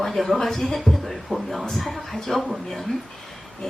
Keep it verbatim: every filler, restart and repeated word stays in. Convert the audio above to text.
여러 가지 혜택을 보며 살아가죠 보면.